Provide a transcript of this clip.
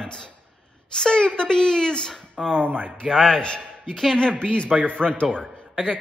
Save the bees! Oh my gosh. You can't have bees by your front door. I got